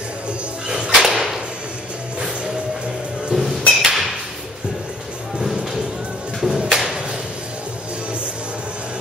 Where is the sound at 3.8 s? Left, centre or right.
Centre.